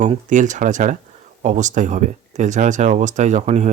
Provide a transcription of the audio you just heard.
এবং তেল ছাড়া ছাড়া অবস্থায় হবে। তেল ছাড়া ছাড়া অবস্থায় যখনই হয়ে।